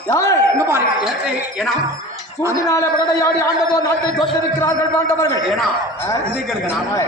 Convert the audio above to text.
இங்க பாரு. ஏன்னா சூதினால பகடையாடி ஆண்டதோர் நாட்டை தோற்றிருக்கிறார்கள் பாண்டவர்கள். ஏன்னா இந்த கேளுங்க.